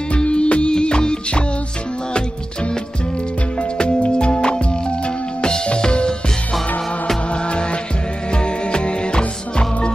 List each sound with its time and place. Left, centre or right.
0.1 s music: left
3.5 s music: left
7.2 s music: left